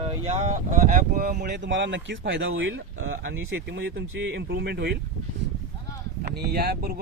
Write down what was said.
या ॲपमुळे तुम्हाला नक्कीच फायदा होईल आणि शेतीमध्ये तुमची इम्प्रूव्हमेंट होईल आणि या ॲपबरोबर.